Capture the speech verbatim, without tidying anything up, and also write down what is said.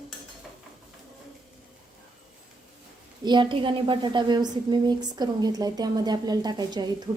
या ठिकाणी बटाटा व्यवस्थित मी मिक्स करून घेतला आहे. त्यामध्ये आपल्याला टाकायचे आहे थोडी.